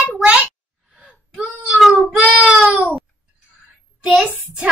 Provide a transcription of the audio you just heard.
Went boo, boo. This